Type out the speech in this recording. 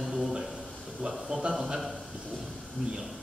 多个人，就不管 focus on that 你要。